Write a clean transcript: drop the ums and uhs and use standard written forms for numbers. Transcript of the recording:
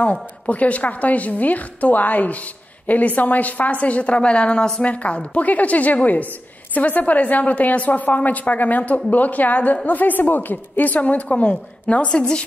Porque os cartões virtuais, eles são mais fáceis de trabalhar no nosso mercado. Por que que eu te digo isso? Se você, por exemplo, tem a sua forma de pagamento bloqueada no Facebook, isso é muito comum, não se desespere.